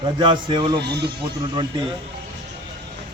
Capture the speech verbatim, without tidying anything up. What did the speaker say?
ప్రజాసేవలో ముందుకు పోతున్నటువంటి.